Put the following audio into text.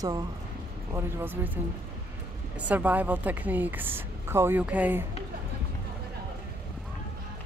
So what it was written, Survival Techniques, Co UK.